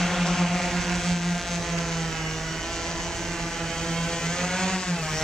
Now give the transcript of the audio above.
(no speech)